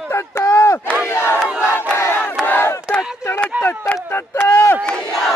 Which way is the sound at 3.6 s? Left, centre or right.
Left.